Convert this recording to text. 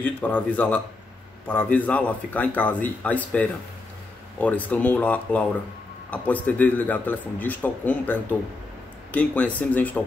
Para avisá-la a ficar em casa e à espera. Ora, exclamou Laura. Após ter desligado o telefone de Estocolmo, perguntou: quem conhecemos em Estocolmo?